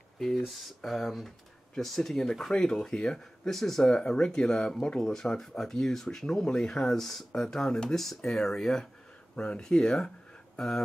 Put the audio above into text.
Is just sitting in a cradle here. This is a regular model that I've used, which normally has down in this area round here.